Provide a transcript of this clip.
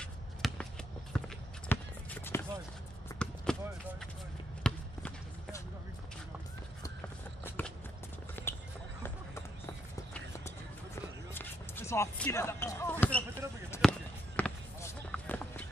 It's off. Get it up. Pick it up, pick it up again, pick it up again.